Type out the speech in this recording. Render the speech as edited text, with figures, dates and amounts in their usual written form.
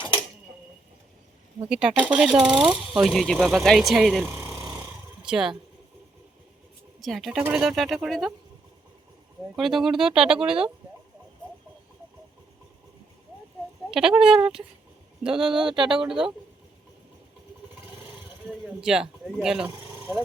বাবাকে টাটা করে দাও। ওই যে, ওই যে বাবা গাড়ি ছাড়িয়ে দিল। যা যা, টাটা করে দাও, টাটা করে দাও, করে দাও, করে দাও, টাটা করে দাও, টাটা করে দাও, টাটা দাও, দাও, দাও, টাটা করে দাও। যা গেল।